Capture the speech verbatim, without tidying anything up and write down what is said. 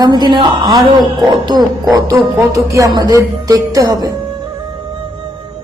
আগামী দিনে আরো কত কত কত কি আমাদের দেখতে হবে।